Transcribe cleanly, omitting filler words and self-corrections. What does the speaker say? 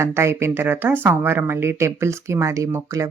అంతా అయిపోయిన తర్వాత సోమవారం మళ్ళీ టెంపుల్స్కి మాది మొక్కులు.